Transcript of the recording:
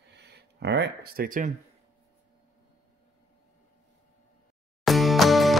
All right, stay tuned.